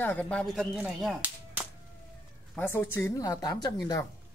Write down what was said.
Gần 30 thân như này nhá. Mã số 9 là 800.000 đồng.